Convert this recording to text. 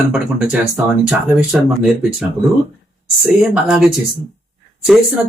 కనపడకుండా చేస్తామని చాలా విషయాలు మనం నేర్పించినప్పుడు సేమ్ అలాగే చేసింది. చేసిన.